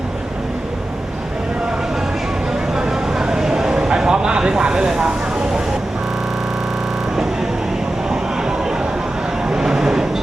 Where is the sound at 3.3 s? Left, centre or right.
Centre.